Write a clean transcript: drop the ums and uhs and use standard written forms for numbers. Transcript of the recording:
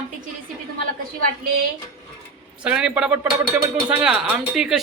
आमटीची recipe तुम्हाला कशी वाटली? सगळ्यांनी पटापट पटापट कमेंट करून सांगा आमटी कशी.